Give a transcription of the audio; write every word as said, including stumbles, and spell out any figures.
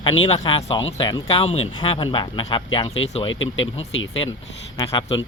คันนี้ราคา สองแสนเก้าหมื่นห้าพัน บาทนะครับ ยางสวยๆ เต็มๆ ทั้ง สี่ เส้นนะครับสน